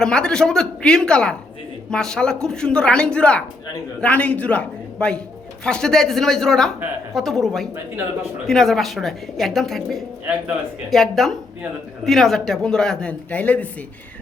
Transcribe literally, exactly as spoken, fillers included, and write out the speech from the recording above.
মাদির সমুদ্র cream colour. জি, জি। মাশাআল্লাহ, খুব সুন্দর রানিং জোড়া। রানিং জোড়া। রানিং জোড়া। ভাই, ফার্স্টে দেয় ভাই জোড়াটা। হ্যাঁ, হ্যাঁ। কত বড় ভাই? ভাই, তিন হাজার পাঁচশো টাকা। তিন হাজার পাঁচশো টাকা একদম থাকবে। একদম আজকে। একদম। তিন হাজার টাকা। তিন হাজার টাকা। বন্ধুরা, নেন, ডাইলে দিছে।